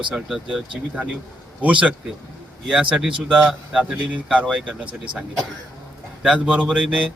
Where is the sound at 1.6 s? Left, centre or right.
Centre.